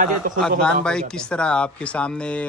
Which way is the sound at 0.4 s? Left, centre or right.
Centre.